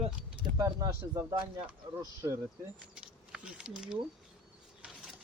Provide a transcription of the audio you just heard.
Тепер наше завдання розширити цю сім'ю.